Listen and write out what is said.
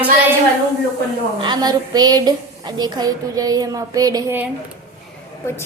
મારા જેવા નૂબ લોકો નો. આ મારું પેડ, આ દેખાયું તું જોઈએ, એમાં પેડ હે. પછી.